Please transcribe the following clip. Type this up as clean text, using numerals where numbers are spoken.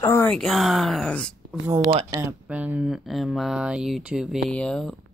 Alright guys, for what happened in my YouTube video.